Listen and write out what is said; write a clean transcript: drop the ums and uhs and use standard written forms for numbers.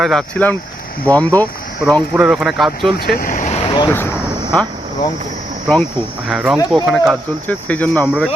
যাচ্ছিলাম বন্ধ, রংপুরের ওখানে কাজ চলছে। হ্যাঁ, রংপুর, হ্যাঁ রংপুর ওখানে কাজ চলছে, সেই জন্য আমরা।